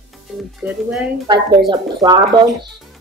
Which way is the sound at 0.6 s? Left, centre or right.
Centre.